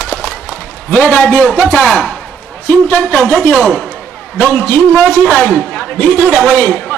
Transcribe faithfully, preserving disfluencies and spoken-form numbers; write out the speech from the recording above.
Về đại biểu cấp xã, xin trân trọng giới thiệu đồng chí Ngô Sĩ Hành, Bí thư Đảng ủy.